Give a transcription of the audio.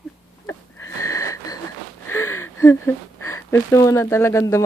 Gusto mo na talagang.